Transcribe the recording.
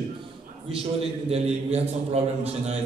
We showed it in Delhi. We had some problem in Chennai.